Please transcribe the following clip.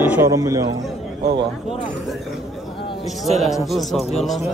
5,5 million. Ova. Yaxshimisiz? Sog'.